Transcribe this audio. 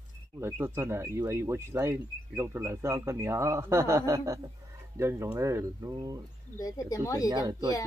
Lời tôi cho nè, yêu ấy tôi chỉ lấy rau cho lại sao con nhớ dân rộng đấy nó để thế thì mỗi gì.